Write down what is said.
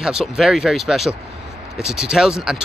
Have something very, very special. It's a 2020.